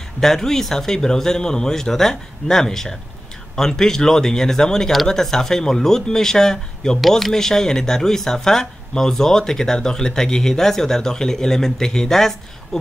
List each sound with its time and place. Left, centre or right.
0.2 s speech: centre